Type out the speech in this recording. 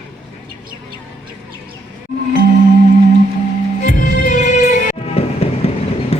(no speech)